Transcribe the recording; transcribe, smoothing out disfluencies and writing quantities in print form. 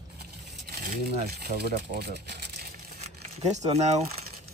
Very nice, covered up all the. Okay, so now.